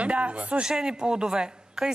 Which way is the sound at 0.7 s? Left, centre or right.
Centre.